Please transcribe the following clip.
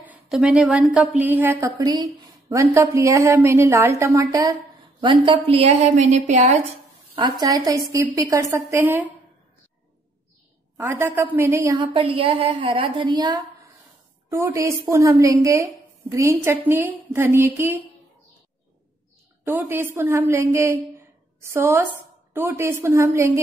तो मैंने 1 कप ली है ककड़ी, 1 कप लिया है मैंने लाल टमाटर, 1 कप लिया है मैंने प्याज। आप चाहे तो स्किप भी कर सकते हैं। आधा कप मैंने यहाँ पर लिया है हरा धनिया, 2 टीस्पून हम लेंगे ग्रीन चटनी धनिए की, 2 टीस्पून हम लेंगे सॉस, 2 टीस्पून हम लेंगे।